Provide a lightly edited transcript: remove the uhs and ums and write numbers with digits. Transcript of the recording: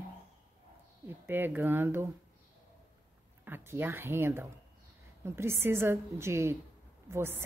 E pegando aqui a renda, ó. Não precisa de você.